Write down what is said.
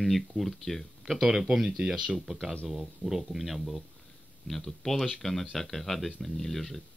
Куртки, которые, помните, я шил, показывал, урок у меня был. У меня тут полочка, на всякая гадость на ней лежит.